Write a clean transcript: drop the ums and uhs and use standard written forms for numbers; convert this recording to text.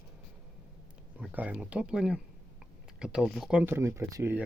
Вмикаємо отоплення. Котел двохконтурний, працює як.